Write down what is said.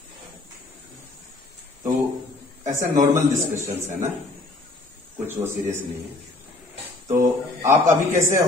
तो ऐसा normal discussions है ना, कुछ वो सीरियस नहीं है। तो आप अभी कैसे